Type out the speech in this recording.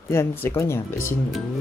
Tiếp theo sẽ có nhà vệ sinh.